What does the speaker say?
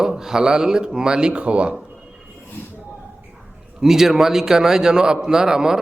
হালালের মালিক হওয়া, নিজের মালিকানায় যেন আপনার আমার।